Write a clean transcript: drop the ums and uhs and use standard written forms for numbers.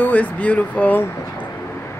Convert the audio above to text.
It's beautiful.